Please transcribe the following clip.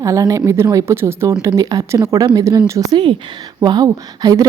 అలానే మిథున వైపు చూస్తూ ఉంటుంది. అర్చన కూడా మిథునను చూసి వావ్, హైదరాబాద్.